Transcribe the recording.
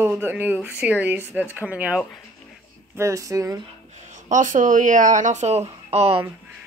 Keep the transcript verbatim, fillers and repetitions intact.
The new series that's coming out very soon. Also, yeah, and also, um,